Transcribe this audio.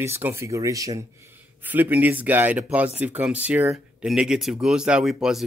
This configuration, flipping this guy, the positive comes here, the negative goes that way, positive.